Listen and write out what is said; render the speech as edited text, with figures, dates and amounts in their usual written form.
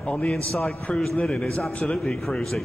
On the inside, Cruise Linen is absolutely cruising.